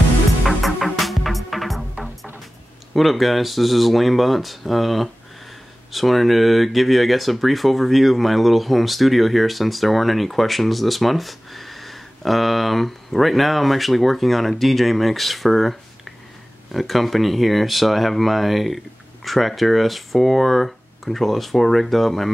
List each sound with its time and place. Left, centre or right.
0.5 s music: centre
2.9 s speech: centre